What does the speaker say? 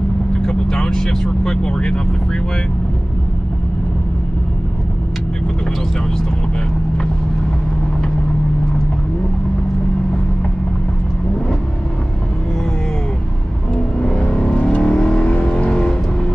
Do a couple downshifts real quick while we're getting off the freeway. Maybe put the windows down just a little bit. Ooh.